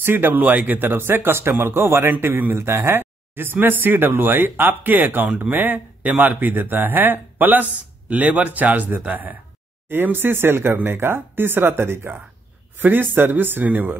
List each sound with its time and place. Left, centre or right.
0.0 s speech: right